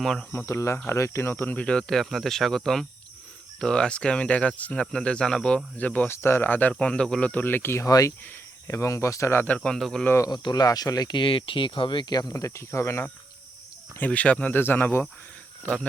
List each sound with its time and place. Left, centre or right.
0.0 s speech: centre
0.3 s speech: left
1.6 s speech: centre
5.7 s speech: left
6.1 s speech: left
7.9 s speech: left
9.6 s speech: centre
10.2 s speech: left
11.9 s speech: left
12.3 s speech: left
14.0 s speech: centre
14.5 s speech: left